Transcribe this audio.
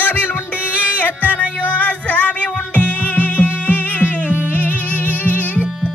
கோவில் உண்டி, எத்தனையோ சாமி உண்டி.